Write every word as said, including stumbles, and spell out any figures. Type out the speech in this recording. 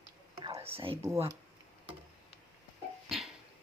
ใส่บวบ